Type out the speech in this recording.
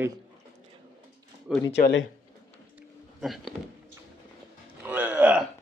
वो नीचे वाले।